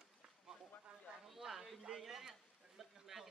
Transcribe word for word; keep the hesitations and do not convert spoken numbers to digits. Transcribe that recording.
អូអាពេញលេងហ្នឹងបិទណា។